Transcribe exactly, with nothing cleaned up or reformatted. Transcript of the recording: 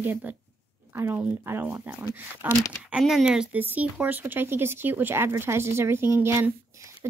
Get, but I don't I don't want that one. Um, and then there's the seahorse, which I think is cute, which advertises everything again. But